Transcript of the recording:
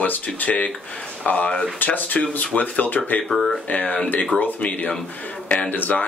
Was to take test tubes with filter paper and a growth medium and design.